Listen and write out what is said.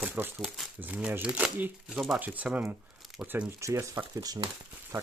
Po prostu zmierzyć i zobaczyć samemu, ocenić, czy jest faktycznie.